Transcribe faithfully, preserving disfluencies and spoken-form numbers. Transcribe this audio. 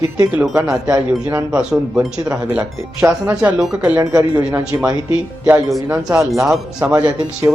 कित्येक लोकांना त्या योजनांपासून वंचित राहावे लागते. शासनाच्या लोककल्याणकारी योजनांची माहिती, त्या योजनांचा लाभ समाजातील.